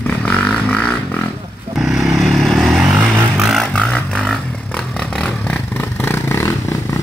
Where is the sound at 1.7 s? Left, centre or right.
Centre.